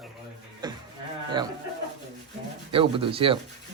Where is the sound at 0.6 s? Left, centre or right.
Centre.